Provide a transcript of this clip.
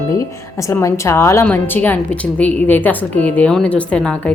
అసలు చాలా మంచిగా అనిపించింది. ఇదైతే అసలుకి దేవుణ్ణి చూస్తే నాకైతే.